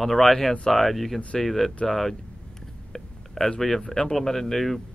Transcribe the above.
On the right-hand side, you can see that as we have implemented new